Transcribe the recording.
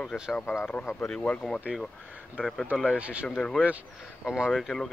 Que sea para la roja, pero igual, como te digo, respeto la decisión del juez, vamos a ver qué es lo que